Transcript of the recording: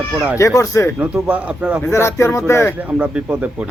কে করছে? নতুবা আপনারা নিজের আত্মীয়ের মধ্যে? আমরা বিপদে পড়ি।